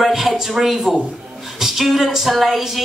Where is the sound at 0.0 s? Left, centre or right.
Centre.